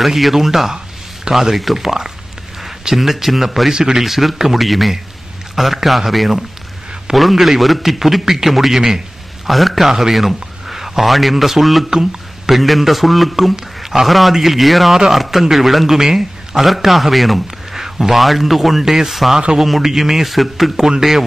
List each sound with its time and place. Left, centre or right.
0.0 s a man's voice: centre
3.7 s speech: right
4.0 s a man's voice: centre
9.5 s a man's voice: centre
11.9 s speech: right
12.4 s a man's voice: centre
13.8 s a man's voice: centre
17.7 s a sound: centre
18.1 s a man's voice: centre